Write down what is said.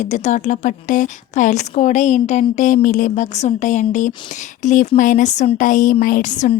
మిద్దె తోటలో పట్టే ఫైల్స్ కూడా ఏంటంటే మిలీ బగ్స్ ఉంటాయండి, లీఫ్ మైనస్ ఉంటాయి, మైట్స్.